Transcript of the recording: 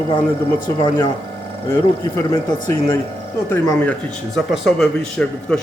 Do mocowania rurki fermentacyjnej. Tutaj mamy jakieś zapasowe wyjście, jakby ktoś